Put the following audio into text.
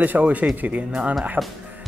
أول شيء كذي ان أنا أحط.